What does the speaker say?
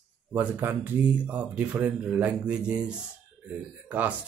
Was a country of different languages, caste.